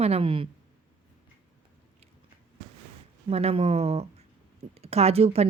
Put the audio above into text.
మనము కాజు పన్నీర్.